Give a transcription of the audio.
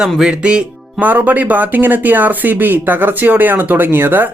വീഴ്ത്തി. മറുപടി ബാറ്റിംഗിനെത്തിയ RCB തകർച്ചയോടെയാണ് തുടങ്ങിയത്.